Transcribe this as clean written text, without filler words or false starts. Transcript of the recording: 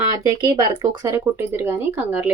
ఆద్యకి భరత్కి ఒకసారి కుట్టిద్దరు కానీ కంగారు.